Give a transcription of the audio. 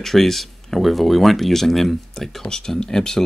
Batteries, however, we won't be using them. They cost an absolute